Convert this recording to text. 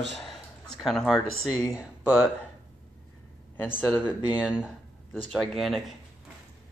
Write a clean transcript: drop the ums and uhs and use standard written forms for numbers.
It's kind of hard to see, but instead of it being this gigantic